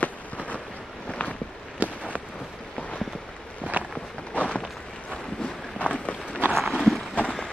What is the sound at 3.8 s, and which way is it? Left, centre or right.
Walk, right.